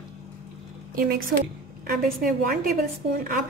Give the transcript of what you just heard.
ये मिक्स हो। अब इसमें 1 टेबलस्पून आप।